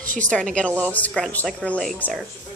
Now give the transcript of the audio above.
She's starting to get a little scrunched, like her legs are.